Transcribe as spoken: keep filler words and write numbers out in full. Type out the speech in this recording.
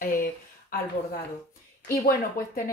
eh, al bordado. Y bueno, pues tenemos